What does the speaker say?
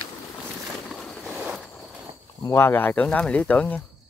Hôm qua gài tưởng đám mình lý tưởng nha.